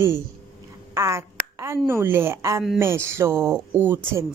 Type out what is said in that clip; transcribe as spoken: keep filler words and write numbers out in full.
Aqanule amehlo uThembi.